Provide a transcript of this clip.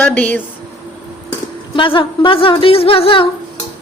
Dish বাজাও, বাজাও, dish বাজাও।